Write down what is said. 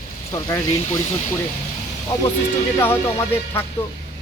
সরকারের ঋণ পরিশোধ করে অবশিষ্ট যেটা হয়তো আমাদের থাকতো।